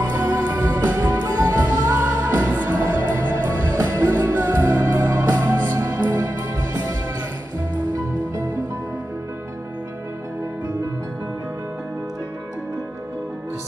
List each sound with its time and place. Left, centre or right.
0.0 s music: right
3.7 s music: right
4.1 s music: right